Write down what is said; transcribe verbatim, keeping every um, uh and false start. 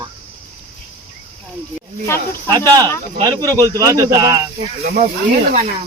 தாத்தா, கற்பூரம் கொளுத்து வா தாத்தா.